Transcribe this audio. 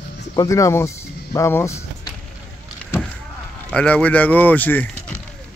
Continuamos, vamos. A la abuela Goye.